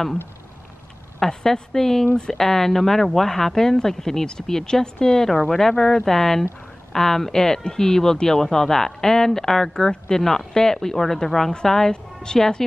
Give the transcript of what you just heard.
assess things, and no matter what happens, like if it needs to be adjusted or whatever, then he will deal with all that. And our girth did not fit. We ordered the wrong size. She asked me